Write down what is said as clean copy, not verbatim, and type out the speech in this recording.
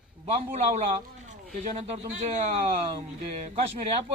बांबू लावला, त्याच्यानंतर तुमचे म्हणजे काश्मीरी ॲपल.